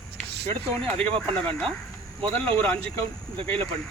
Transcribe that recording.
எடுத்த உடனே அதிகமாக பண்ண வேண்டாம். முதல்ல ஒரு 5 கவுண்ட் இந்த கையில் பண்ணிட்டு.